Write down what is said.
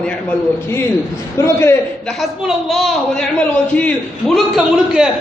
நிஅமல் வக்கீல். பெருமக்களே, இந்த ஹஸ்புனல்லாஹ் வ நிஅமல் வக்கீல் முழுக்க முழுக்க